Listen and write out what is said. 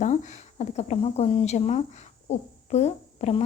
தான். அதுக்கப்புறமா கொஞ்சமாக உப்பு, அப்புறமா.